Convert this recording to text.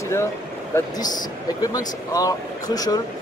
That these equipments are crucial.